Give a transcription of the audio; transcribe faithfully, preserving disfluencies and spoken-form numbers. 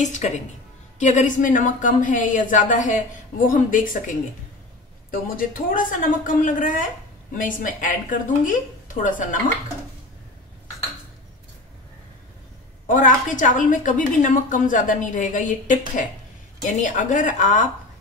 Test करेंगे कि अगर इसमें नमक कम है या ज्यादा है वो हम देख सकेंगे। तो मुझे थोड़ा सा नमक कम लग रहा है, मैं इसमें ऐड कर दूंगी थोड़ा सा नमक। और आपके चावल में कभी भी नमक कम ज्यादा नहीं रहेगा, ये टिप है। यानी अगर आप